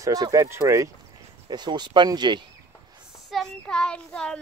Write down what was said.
So it's a dead tree. It's all spongy. Sometimes.